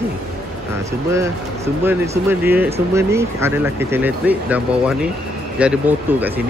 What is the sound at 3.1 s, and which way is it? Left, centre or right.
Speech, centre.